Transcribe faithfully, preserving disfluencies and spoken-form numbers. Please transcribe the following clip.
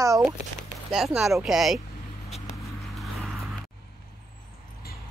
That's not okay.